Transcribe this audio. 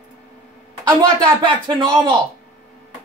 I want that back to normal.